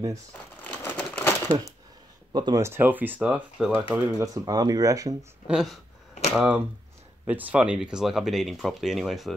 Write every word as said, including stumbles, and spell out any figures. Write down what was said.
Not the most healthy stuff, but like I've even got some army rations. um, it's funny because like I've been eating properly anyway for